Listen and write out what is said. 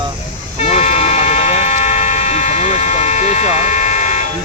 ಸಮಾವೇಶವನ್ನು ಮಾಡಿದ್ದೇವೆ. ಈ ಸಮಾವೇಶದ ಉದ್ದೇಶ.